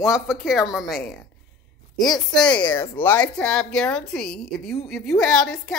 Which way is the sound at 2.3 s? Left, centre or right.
Centre.